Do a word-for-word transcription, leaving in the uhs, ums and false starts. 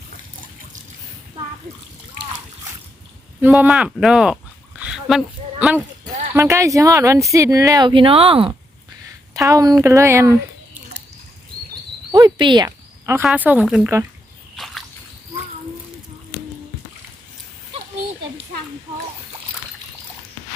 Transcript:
มันบ่มับดอก มันมันมันใกล้สิฮอดวันสิ้นแล้วพี่น้อง เท่ามันก็เลยอัน อุ้ยเปียก เอาขาส่งขึ้นก่อน มีแต่ช่างพ่อ